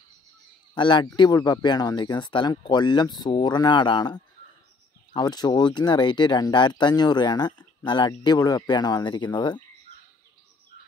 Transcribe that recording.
നല്ല അടിപൊളി പപ്പിയാണ് വന്നിരിക്കുന്നത്. സ്ഥലം കൊല്ലം സൂറനാടാണ്. അവർ ചോദിക്കുന്ന റേറ്റ് 2500 രൂപയാണ്. നല്ല അടിപൊളി പപ്പിയാണ് വന്നിരിക്കുന്നത്.